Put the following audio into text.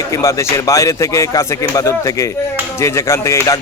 কিংবা দেশের বাইরে থেকে, কাছে কিংবা দূর থেকে, যে যেখান থেকে এই ডাক।